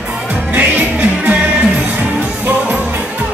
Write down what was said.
Nee, ik ben nergens goed voor.